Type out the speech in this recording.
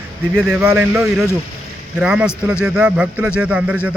దివ్య దేవాలయంలో ఈరోజు గ్రామస్తుల చేత, భక్తుల చేత, అందరి చేత.